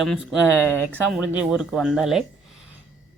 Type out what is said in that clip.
Exam முடிஞ்சு ஊருக்கு வந்தாலே.